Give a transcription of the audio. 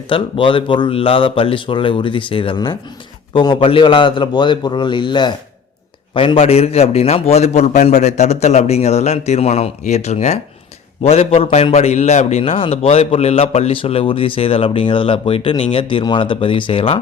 போதைப்பொருள் இல்லாத பள்ளி சூழலை உறுதி செய்தல்னு. இப்போ உங்கள் பள்ளி வளாகத்தில் போதைப் பொருட்கள் இல்லை, பயன்பாடு இருக்குது அப்படின்னா போதைப்பொருள் பயன்பாட்டை தடுத்தல் அப்படிங்கிறதுல தீர்மானம் இயற்றுங்க. போதைப்பொருள் பயன்பாடு இல்லை அப்படின்னா அந்த போதைப்பொருள் இல்லா பள்ளி சூழலை உறுதி செய்தல் அப்படிங்கிறதுல போயிட்டு நீங்கள் தீர்மானத்தை பதிவு செய்யலாம்.